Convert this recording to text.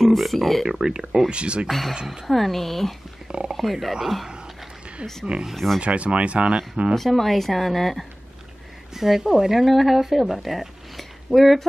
Can see it. Oh, right there. Oh, she's like, don't touch it. Honey. Oh, here, Daddy. Here, you want to try some ice on it? Hmm? There's some ice on it. She's like, oh, I don't know how I feel about that. We were